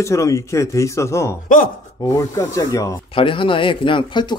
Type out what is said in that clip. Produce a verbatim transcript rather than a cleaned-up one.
처럼 이렇게 돼 있어서, 아! 오, 깜짝이야. 다리 하나에 그냥 팔뚝.